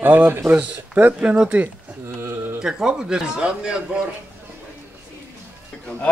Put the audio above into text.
Абе, през 5 минути. Какво? Задния двор.